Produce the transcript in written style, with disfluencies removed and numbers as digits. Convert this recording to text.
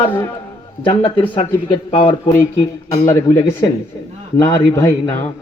জান্নাতের সার্টিফিকেট পাওয়ার পরে কি আল্লাহরে ভুলে গেছেন? না রে ভাই, না।